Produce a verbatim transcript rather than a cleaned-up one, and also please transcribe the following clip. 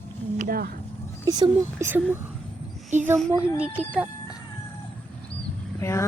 Ganda. Isa mo, isa mo. Isa mo, hindi kita. Ayan.